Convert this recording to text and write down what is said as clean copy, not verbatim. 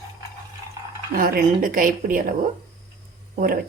நான் 2 கைப்பிடி அளவு ஊற வச்சு.